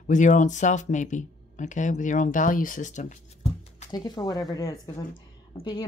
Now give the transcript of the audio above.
With your own self, maybe, okay? With your own value system. Take it for whatever it is, because I'm picking